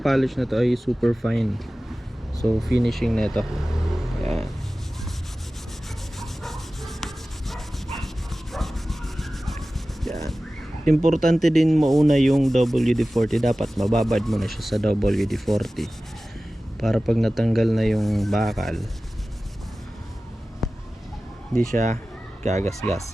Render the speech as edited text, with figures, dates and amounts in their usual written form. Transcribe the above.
Polish na to ay super fine. So finishing na ito. Yan. Yan. Importante din mauna yung WD-40. Dapat mababad mo na siya sa WD-40 para pag natanggal na yung bakal, hindi siya gagasgas.